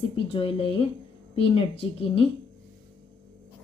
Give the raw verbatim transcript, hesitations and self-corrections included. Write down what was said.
Recipe જોઈ લઈએ peanut ચીકીની.